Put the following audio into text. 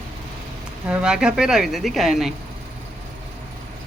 હવે વાઘા પહેરાવી દે દીકા એને.